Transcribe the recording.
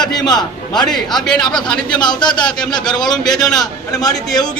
માં મારી આ બેન આપણા સાનિધ્યમાં આવતા હતા કે એમના ઘરવાળો બે જણા અને મારી તે એવું.